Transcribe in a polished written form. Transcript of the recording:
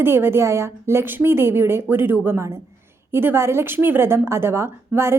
ദേവതയായ ലക്ഷ്മി ദേവിയുടെ ഒരു രൂപമാണ്. ഇത് വരലക്ഷ്മി വ്രതം അഥവാ.